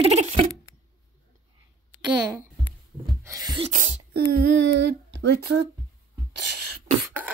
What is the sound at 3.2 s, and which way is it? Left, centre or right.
Gasp, centre.